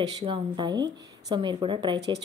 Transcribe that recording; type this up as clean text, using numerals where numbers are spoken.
ఫ్రెష్గా ఉంటాయి. సో మీరు కూడా ట్రై చేసి.